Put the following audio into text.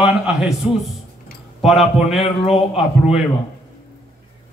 A Jesús para ponerlo a prueba.